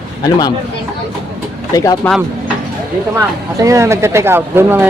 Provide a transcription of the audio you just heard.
Ano, ma'am? Take out, ma'am. Dito, ma'am. Asan yung nagte-take out? Doon mga.